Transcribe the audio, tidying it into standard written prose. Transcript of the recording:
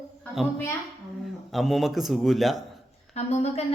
അമ്മൂമ്മയാ? അമ്മൂമ്മക്ക് സുഖമില്ല. അമ്മൂമ്മക്ക്.